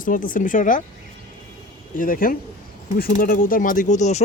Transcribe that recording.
বুঝতে পারতেছেন বিষয়টা? এই যে দেখেন, খুবই সুন্দর একটা কবুতর, মাদি কবুতর দর্শক।